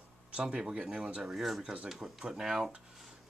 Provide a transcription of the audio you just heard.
Some people get new ones every year because they quit putting out.